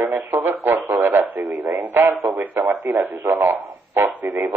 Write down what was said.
Nel suo percorso verrà seguita. Intanto questa mattina si sono posti dei